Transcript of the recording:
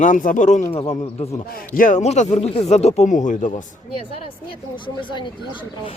Нам заборонено вам дозволено. Я можна звернутися за допомогою до вас? Ні, зараз ні, тому що ми зайняті іншим.